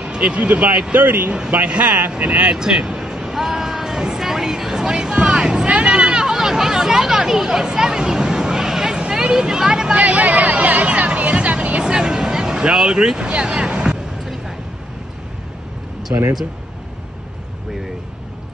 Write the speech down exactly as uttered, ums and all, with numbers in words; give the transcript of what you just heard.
If you divide thirty by half and add ten. Uh, twenty, twenty-five. No, no, no, no, hold on, hold on, hold on. It's seventy. It's seventy. Because thirty divided by Yeah, yeah, yeah, yeah, it's seventy, it's seventy, it's seventy. Y'all all agree? Yeah. Yeah. twenty-five. Final answer? Wait, wait, wait.